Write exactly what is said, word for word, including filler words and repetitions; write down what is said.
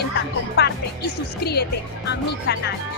Comparte y suscríbete a mi canal.